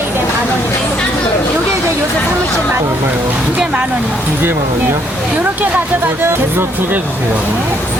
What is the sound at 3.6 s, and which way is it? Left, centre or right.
Speech, centre.